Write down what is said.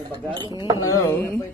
Okay. Hello.